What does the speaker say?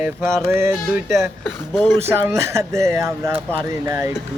পারে দুইটা বউ সামলাতে, আমরা পারি না একটু।